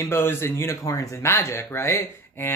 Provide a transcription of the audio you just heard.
Rainbows and unicorns and magic, right?